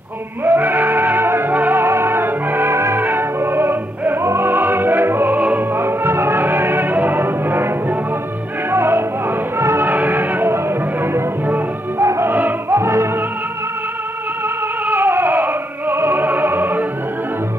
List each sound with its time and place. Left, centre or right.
0.5 s music: right
3.0 s music: right
5.4 s opera: right
5.8 s music: right
9.8 s music: right
12.4 s music: right
12.7 s music: right
14.9 s opera: right